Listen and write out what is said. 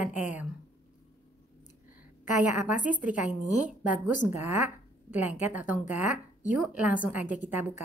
M. Kayak apa sih setrika ini? Bagus nggak? Lengket atau enggak? Yuk langsung aja kita buka.